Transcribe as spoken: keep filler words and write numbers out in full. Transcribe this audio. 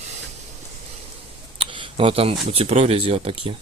Воно там у ці прорізі отакі.